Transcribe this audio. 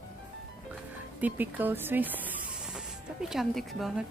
Typical Swiss, tapi cantik banget.